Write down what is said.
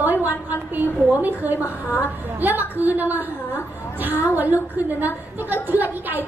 ร้อยวันพันปีผัวไม่เคยมาหา แล้วมาคืนนะมาหา เช้าวันรุ่งขึ้นนะฉันก็เชือดอีไก่